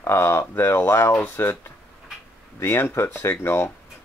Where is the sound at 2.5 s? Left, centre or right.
Left.